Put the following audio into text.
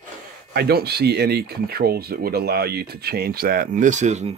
I don't see any controls that would allow you to change that, and this isn't